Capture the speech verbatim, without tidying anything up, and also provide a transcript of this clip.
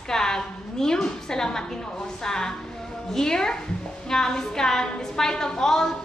Kag N I M, salamat Ginoo sa year nga miskan despite of all.